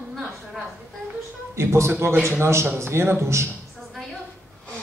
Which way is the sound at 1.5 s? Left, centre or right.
Right.